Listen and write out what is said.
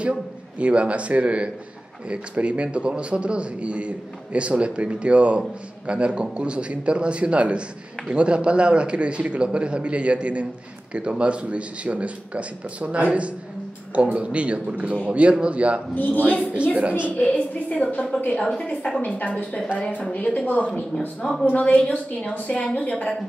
Iban a hacer experimento con nosotros y eso les permitió ganar concursos internacionales. En otras palabras, quiero decir que los padres de familia ya tienen que tomar sus decisiones casi personales con los niños, porque los gobiernos ya no hay esperanza. Es triste, doctor, porque ahorita que está comentando esto de padre de familia, yo tengo dos niños, ¿no? Uno de ellos tiene 11 años, ya para cumplir